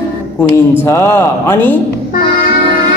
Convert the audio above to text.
कुहिन्छ। अनि।